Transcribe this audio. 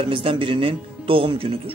Birinin doğum günüdür.